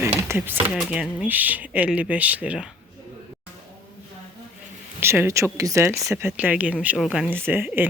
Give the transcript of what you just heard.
Böyle tepsiler gelmiş 55 lira. Şöyle çok güzel sepetler gelmiş organize.